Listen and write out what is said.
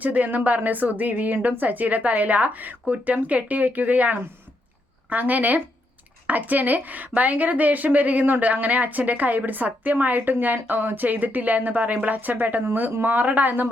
എന്നും പറഞ്ഞ് സുധി വീണ്ടും സച്ചിയുടെ തലയിൽ ആ കുറ്റം കെട്ടിവെക്കുകയാണ്. അങ്ങനെ അച്ഛന് ഭയങ്കര ദേഷ്യം വരുന്നുണ്ട്. അങ്ങനെ അച്ഛന്റെ കൈ പിടിച്ച് സത്യമായിട്ടും ഞാൻ ചെയ്തിട്ടില്ല എന്ന് പറയുമ്പോൾ അച്ഛൻ പെട്ടെന്ന് മാറടാ എന്നും.